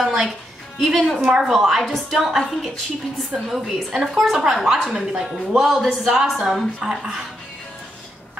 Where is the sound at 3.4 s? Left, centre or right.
Centre.